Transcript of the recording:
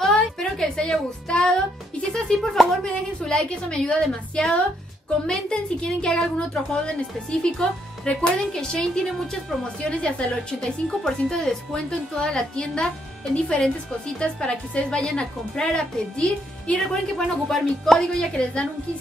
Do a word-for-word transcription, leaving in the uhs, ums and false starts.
Hoy. Espero que les haya gustado. Y si es así, por favor me dejen su like, eso me ayuda demasiado. Comenten si quieren que haga algún otro haul en específico. Recuerden que Shein tiene muchas promociones y hasta el ochenta y cinco por ciento de descuento en toda la tienda, en diferentes cositas para que ustedes vayan a comprar, a pedir. Y recuerden que pueden ocupar mi código ya que les dan un quince